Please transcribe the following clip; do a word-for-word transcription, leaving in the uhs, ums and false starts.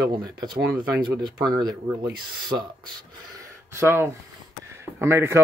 Filament. That's one of the things with this printer that really sucks. So I made a couple.